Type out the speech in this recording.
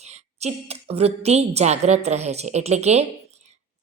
ચિત્ત વૃત્તિ જાગ્રત રહે છે, એટલે કે.